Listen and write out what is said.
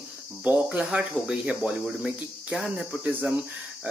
बौखलाहट हो गई है बॉलीवुड में कि क्या नेपोटिज्म।